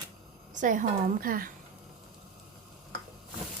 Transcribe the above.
ใส่หอมค่ะ